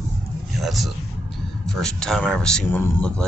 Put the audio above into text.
Yeah, that's the first time I ever seen one look like.